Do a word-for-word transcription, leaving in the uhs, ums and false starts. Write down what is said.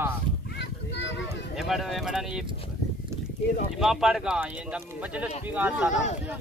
ये मैडम ये मैडम ये इमाम पढ़ गा ये मजलिस भी गा साला।